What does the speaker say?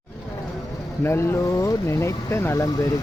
நல்லோர் நினைத்த நலம் பெறுக.